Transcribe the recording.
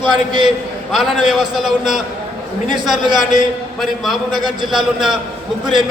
వారికి పాలన వ్యవస్థలో ఉన్న మినిస్టర్లు కానీ, మరి మహబూబ్నగర్ జిల్లాలో ఉన్న ముగ్గురు.